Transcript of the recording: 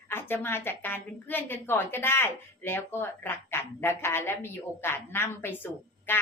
อาจจะมาจากการเป็นเพื่อนกันก่อนก็ได้ แล้วก็รักกันนะคะ และมีโอกาสนำไปสู่